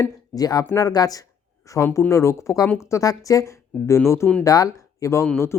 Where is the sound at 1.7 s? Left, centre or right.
Left.